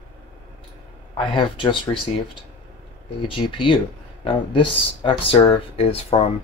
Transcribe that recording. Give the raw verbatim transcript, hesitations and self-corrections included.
I have just received a G P U. Now this Xserve is from